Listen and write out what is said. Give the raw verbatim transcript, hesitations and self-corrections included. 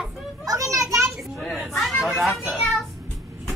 Okay, now Daddy. Yes. I remember something else.